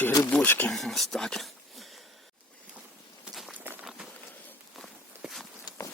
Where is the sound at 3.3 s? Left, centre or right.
Centre.